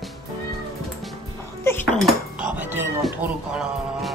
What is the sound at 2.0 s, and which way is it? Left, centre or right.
Speech, centre.